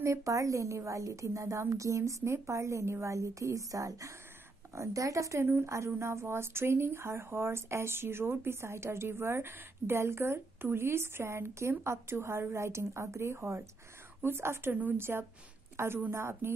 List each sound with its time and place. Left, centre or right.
0.0 s a woman's voice: right